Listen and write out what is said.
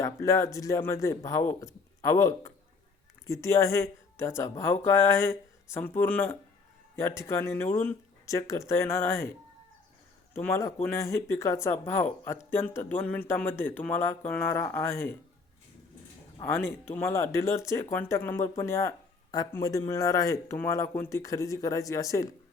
आपल्या जिल्ह्यामध्ये भाव आवक किती आहे, त्याचा भाव काय आहे, संपूर्ण या ठिकाणी निवडून चेक करता येणार आहे. तुम्हाला कोण्याही पिकाचा भाव अत्यंत 2 मिनिटांमध्ये तुम्हाला कळणारा आहे आणि तुम्हाला डीलरचे कॉन्टॅक्ट नंबर पण या ॲपमध्ये मिळणार आहेत. तुम्हाला कोणती खरेदी करायची असेल.